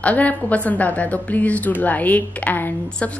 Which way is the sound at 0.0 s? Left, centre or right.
Left.